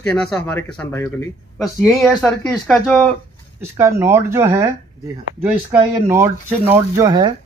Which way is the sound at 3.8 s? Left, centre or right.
Centre.